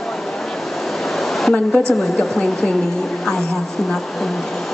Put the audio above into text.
มันก็จะเหมือนกับเพลงเพลงนี้ I have nothing.